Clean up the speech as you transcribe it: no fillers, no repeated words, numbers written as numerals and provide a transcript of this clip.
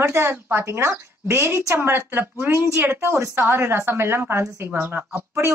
பாத்தீங்கன்னா பேரிச்சம்பழத்துல புழிஞ்சி எடுத்த ஒரு சாறு ரசம் எல்லாம் கலந்து செய்வாங்க. அப்படி.